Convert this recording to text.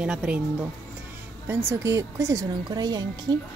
Me la prendo. Penso che questi sono ancora Yankee.